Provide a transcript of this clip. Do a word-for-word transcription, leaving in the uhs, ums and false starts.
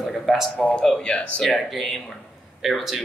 Like a basketball Oh yeah, so yeah game where they're able to.